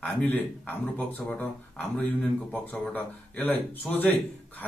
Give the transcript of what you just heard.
हामीले हाम्रो पक्षबाट, हाम्रो युनियनको पक्षबाट यसलाई सोझै।